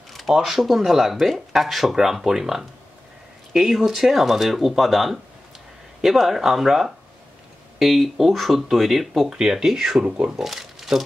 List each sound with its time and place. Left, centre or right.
0.3 s speech: centre
10.0 s speech: right
10.3 s speech: centre